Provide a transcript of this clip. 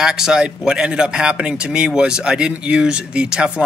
Backside. What ended up happening to me was I didn't use the Teflon.